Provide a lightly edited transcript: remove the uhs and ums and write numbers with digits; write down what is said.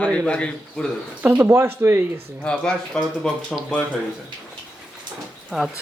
আগে পড়ে যাবে। তাহলে তো বয়স তো হয়ে গেছে। হ্যাঁ, বয়স তো সব বয়স হয়ে গেছে। আচ্ছা।